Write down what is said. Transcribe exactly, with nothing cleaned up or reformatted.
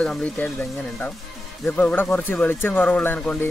Complete ആയാലും ഇതെങ്ങനെ ഉണ്ടാവും. ഇതിപ്പോൾ ഇവിടെ കുറച്ച് വെളിച്ചം കുറവുള്ളതിനെ കൊണ്ട്.